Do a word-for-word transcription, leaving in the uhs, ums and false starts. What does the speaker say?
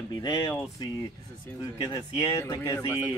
Videos y se siente, que se siente, que si.